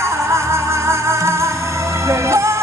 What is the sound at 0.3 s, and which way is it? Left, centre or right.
Music, right.